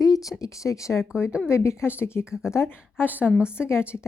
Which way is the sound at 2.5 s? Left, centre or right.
Left.